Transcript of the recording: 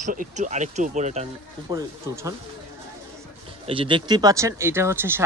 একটু আরেকটু উপরে টান, উপরে একটু উঠান। এই যে দেখতেই পাচ্ছেন, এটা হচ্ছে।